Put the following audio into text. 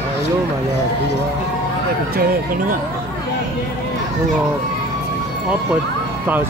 Lúc mà giờ thì quá. Chơi cái luôn. Đúng rồi. Ốp tàu.